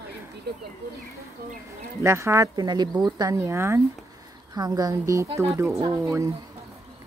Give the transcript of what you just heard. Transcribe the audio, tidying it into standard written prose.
Lahat pinalibutan yan hanggang dito doon.